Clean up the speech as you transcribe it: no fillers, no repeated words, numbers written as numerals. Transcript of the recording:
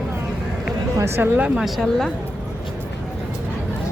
মাশাল্লাহ মাশাল্লাহ।